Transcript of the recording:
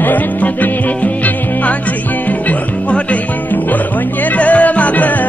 ከቤቴ። አንቺዬ ሆድዬ ሆኜ ለማፈር።